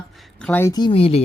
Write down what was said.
ใครที่มีเหรียญ